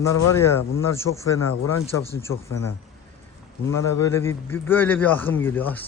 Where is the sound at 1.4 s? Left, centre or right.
Left.